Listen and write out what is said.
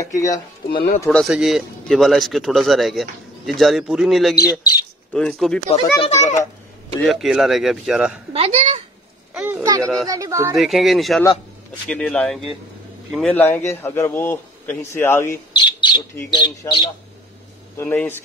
के गया तो मैंने ना थोड़ा सा ये वाला इसके थोड़ा सा रह गया, ये जाली पूरी नहीं लगी है, तो इनको भी पता चल चुका था, तो ये अकेला रह गया बेचारा। तो यार तो देखेंगे इंशाल्लाह, इसके लिए लाएंगे, फीमेल लाएंगे, अगर वो कहीं से आ गई तो ठीक है इंशाल्लाह, तो नहीं।